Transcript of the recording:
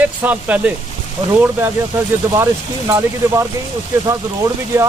एक साल पहले रोड बह गया था, ये दीवार इसकी नाले की दीवार गई, उसके साथ रोड भी गया।